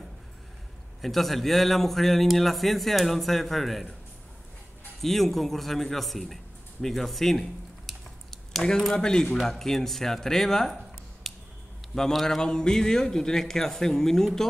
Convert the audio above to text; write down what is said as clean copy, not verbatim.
Entonces, el Día de la Mujer y la Niña en la Ciencia es el 11 de febrero. Y un concurso de microcine. Microcine. Hay que hacer una película. Quien se atreva, vamos a grabar un vídeo y tú tienes que hacer un minuto.